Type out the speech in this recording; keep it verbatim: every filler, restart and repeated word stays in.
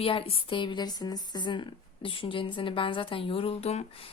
Yer isteyebilirsiniz. Sizin düşünceniz hani ben zaten yoruldum.